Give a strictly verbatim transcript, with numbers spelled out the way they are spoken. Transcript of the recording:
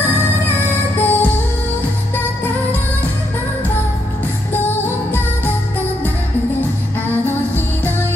れてる。だから今はどうか泣かないで、あの日の。